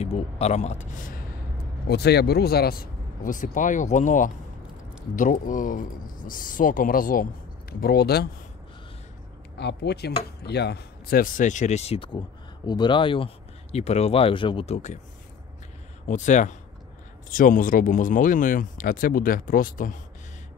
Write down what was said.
Був аромат. Оце я беру зараз, висипаю, воно з соком разом броде, а потім я це все через сітку убираю і переливаю вже в бутилки. Оце в цьому зробимо з малиною, а це буде просто.